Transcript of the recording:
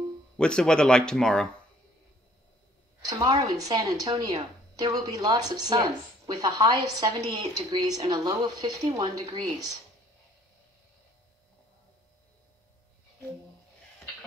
What's the weather like tomorrow? Tomorrow in San Antonio, there will be lots of sun, Yes. with a high of 78 degrees and a low of 51 degrees.